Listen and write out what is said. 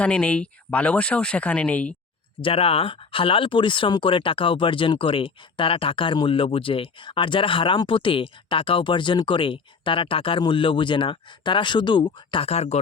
নেই, ভালোবাসাও সেখানে নেই। যারা হালাল পরিশ্রম করে টাকা উপার্জন করে তারা টাকার মূল্য বুঝে, আর যারা হারাম পথে টাকা উপার্জন করে তারা টাকার মূল্য বুঝে না, তারা শুধু টাকার।